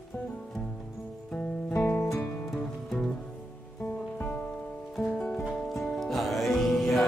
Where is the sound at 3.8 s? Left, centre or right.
Left.